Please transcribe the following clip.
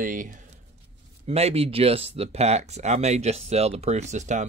Maybe just the packs. I may just sell the proofs this time.